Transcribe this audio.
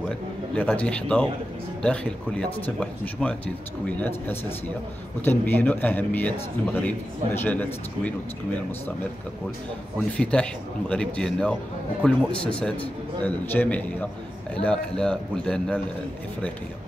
اللي غادي يحظاو داخل كلية الطب واحد المجموعة ديال التكوينات أساسية، وتنبينوا أهمية المغرب في مجالات التكوين والتكوين المستمر ككل، وانفتاح المغرب ديالنا وكل المؤسسات الجامعية على بلداننا الإفريقية.